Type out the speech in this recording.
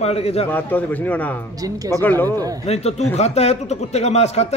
पाड़ के जा। बातों से कुछ नहीं होना, पकड़ लो। नहीं तो तू खाता है, तू तो कुत्ते का मांस खाता।